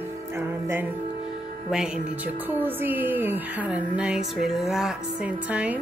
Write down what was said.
Then went in the jacuzzi and had a nice relaxing time.